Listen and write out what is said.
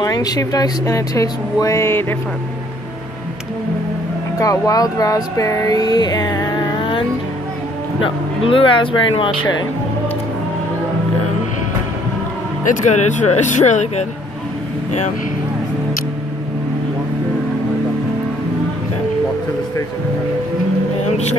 Line shaved ice, and it tastes way different. Got wild raspberry and no, blue raspberry and wild cherry. It's good. It's really good. Yeah. Okay. Walk to the station. Yeah, I'm just gonna.